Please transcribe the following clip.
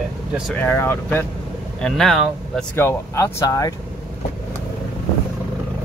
Just to air out a bit. And now let's go outside.